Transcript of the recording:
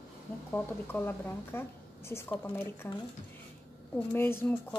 Um copo de cola branca, esses copos americanos. O mesmo copo.